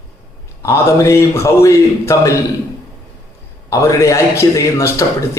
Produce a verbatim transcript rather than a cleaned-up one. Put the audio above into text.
ആദമിനെയും ഹൗവയെയും തമ്മിൽ അവരുടെ ഐക്യതയെ നഷ്ടപ്പെടുത്തി.